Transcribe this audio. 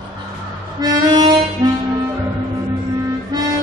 (no speech)